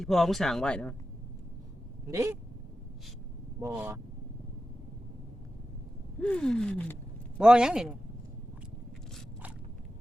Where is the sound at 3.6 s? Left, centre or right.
Centre.